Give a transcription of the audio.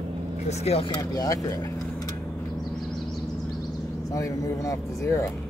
The scale can't be accurate. It's not even moving up to zero.